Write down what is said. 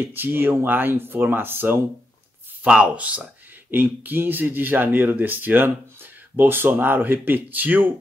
Repetiam a informação falsa. Em 15 de janeiro deste ano, Bolsonaro repetiu